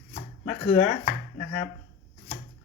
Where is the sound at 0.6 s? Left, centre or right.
Left.